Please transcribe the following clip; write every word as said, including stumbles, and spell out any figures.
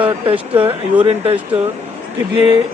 Test, urine test, kidney.